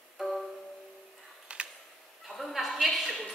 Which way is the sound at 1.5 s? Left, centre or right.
Right.